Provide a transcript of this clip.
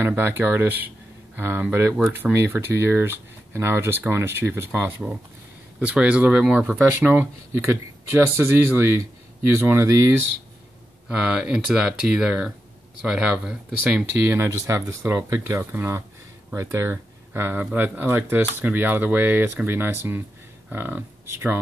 Of backyardish, but it worked for me for 2 years, and I was just going as cheap as possible. This way is a little bit more professional. You could just as easily use one of these into that T there. So I'd have the same T, and I just have this little pigtail coming off right there. But I like this. It's going to be out of the way. It's going to be nice and strong.